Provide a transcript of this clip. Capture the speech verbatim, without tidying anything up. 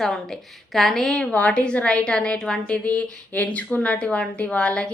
ఉంటాయి. కానీ what is right అనేటువంటిది ఎంచుకున్నటువంటి వాళ్ళకి.